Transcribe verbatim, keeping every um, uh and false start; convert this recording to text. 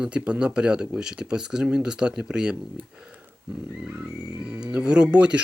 Типу, на порядок вище, типу, скажімо, він достатньо приємний. М, В роботі.